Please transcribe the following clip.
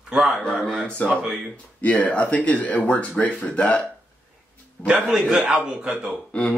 Right. You know what I mean? So, I feel you. Yeah, I think it works great for that. But definitely good album cut though.